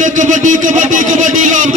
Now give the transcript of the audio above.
Kabaddi, kabaddi, kabaddi.